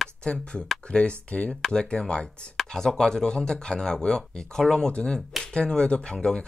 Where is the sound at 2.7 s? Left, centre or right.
Centre.